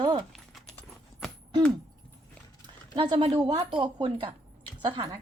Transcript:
เราจะมาดูว่าตัวคุณกับสถาน